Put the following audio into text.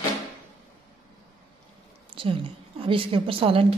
चलें अब इसके ऊपर सालन।